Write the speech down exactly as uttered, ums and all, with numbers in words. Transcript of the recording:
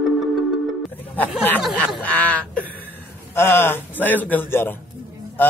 Uh, saya suka sejarah.